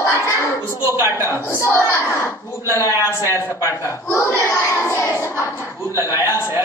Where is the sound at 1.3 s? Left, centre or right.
Left.